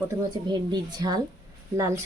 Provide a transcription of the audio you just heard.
প্রথমে হচ্ছে ভেন্ডির ঝাল, লাল।